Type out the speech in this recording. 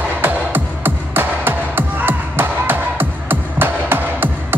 (no speech)